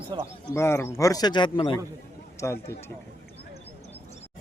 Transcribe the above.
बर, भरशाच्या हात म्हणा. चालते, ठीक आहे.